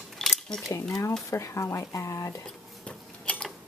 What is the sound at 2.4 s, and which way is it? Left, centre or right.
Dishes, centre.